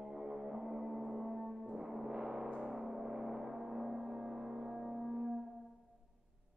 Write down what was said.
(no speech)